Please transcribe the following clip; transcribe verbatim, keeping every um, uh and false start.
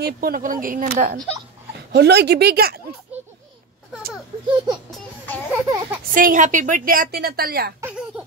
Ngipon ako lang giingnan daan. Huloy, gibiga. Sing happy birthday, Ate Natalia.